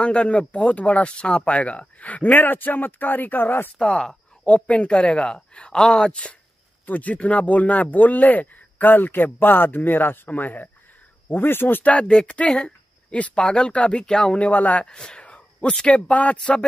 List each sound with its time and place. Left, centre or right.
0.0 s speech: left
3.8 s speech: centre
4.5 s speech: left
6.9 s speech: left
11.2 s speech: left
11.8 s a woman's voice: left; by 14.4 s centre
14.4 s speech: left
14.9 s speech: left
15.2 s a sound: left
16.1 s speech: left